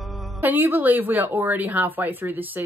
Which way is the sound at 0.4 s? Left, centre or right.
Right.